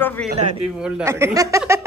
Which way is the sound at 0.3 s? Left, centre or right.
Right.